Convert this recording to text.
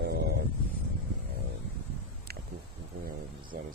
Кого я зараз.